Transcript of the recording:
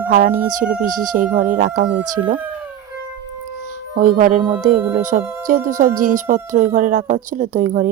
ভাড়া নিয়েছিল পিসি, সেই ঘরেই রাখা হয়েছিল। ওই ঘরের মধ্যে এগুলো সব, যেহেতু সব জিনিসপত্র ওই ঘরে রাখা হচ্ছিলো, তো ওই ঘরেই।